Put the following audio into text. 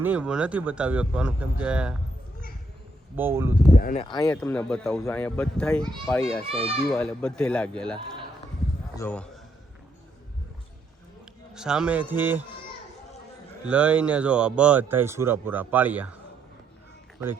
નહીં, નથી બતાવી શકવાનું, કેમ કે બહુ ઓલું થઈ જાય. અને અહીંયા તમને બતાવું છું, અહીંયા બધાય પાળિયા છે, અહીં દિવાલે બધે લાગેલા. જોવો, સામેથી લઈને જો આ બધાય સુરાપુરા પાળિયા. ઓલી.